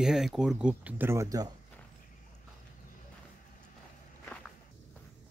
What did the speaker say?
यह एक और गुप्त दरवाज़ा।